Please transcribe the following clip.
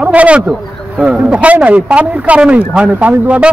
আরো ভালো হতো, কিন্তু হয় না, এই পানির কারণেই হয় না। পানি দেওয়াটা।